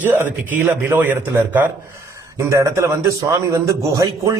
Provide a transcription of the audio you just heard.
அதுக்கு கீழே பிலோ இடத்துல இருக்கார். இந்த இடத்துல வந்து சுவாமி வந்து குகைக்குள்.